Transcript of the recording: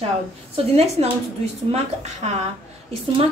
Child. So the next thing I want to do is to mark